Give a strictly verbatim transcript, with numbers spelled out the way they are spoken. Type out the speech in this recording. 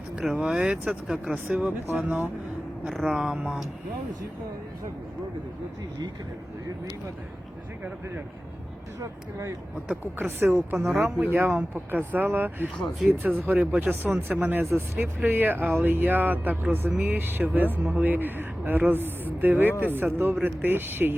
Відкривається така красива панорама. От таку красиву панораму я вам показала. Звідси згори, бачу, сонце мене засліплює, але я так розумію, що ви змогли роздивитися добре те, що є.